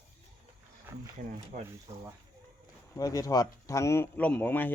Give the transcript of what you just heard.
แค่นั้นพอดีตัววะ ว่าสิถอดถังลมออกมา